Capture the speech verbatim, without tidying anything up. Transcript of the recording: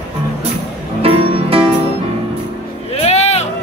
Yeah!